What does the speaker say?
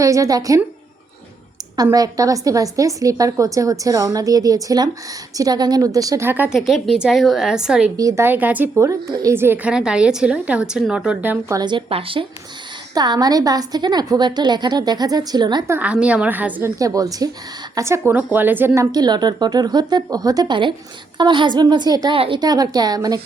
এই যে দেখেন, আমরা একটা বাজতে বাজতে স্লিপার কোচে হচ্ছে রওনা দিয়ে দিয়েছিলাম চিটাগাংয়ের উদ্দেশ্যে ঢাকা থেকে বিদায় গাজীপুর। তো এই যে এখানে দাঁড়িয়েছিল, এটা হচ্ছে নটরডেম কলেজের পাশে। তো আমার এই বাস থেকে না খুব একটা লেখাটা দেখা যাচ্ছিল না। তো আমি আমার হাজব্যান্ডকে বলছি, আচ্ছা কোনো কলেজের নাম কি লটর পটর হতে হতে পারে? আমার হাজব্যান্ড বলছে এটা এটা আবার মানে।